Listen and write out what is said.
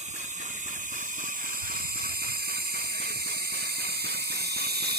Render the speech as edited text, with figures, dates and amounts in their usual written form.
(no speech)